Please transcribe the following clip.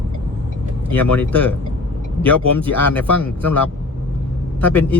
เฮียมอนิเตอร์ เดี๋ยวผมจะอ่านให้ฟังสำหรับ ถ้าเป็น